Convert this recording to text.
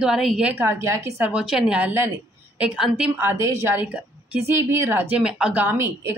द्वारा यह कहा गया कि सर्वोच्च न्यायालय ने एक अंतिम आदेश जारी कर किसी भी राज्य में आगामी